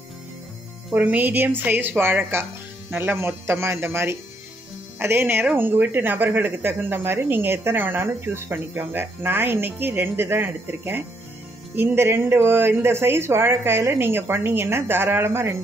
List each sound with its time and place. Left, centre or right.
0.9 s speech: centre